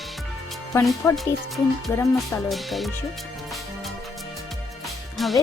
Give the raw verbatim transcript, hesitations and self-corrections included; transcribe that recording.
One four teaspoon ગરમ મસાલો add કરીશું. હવે.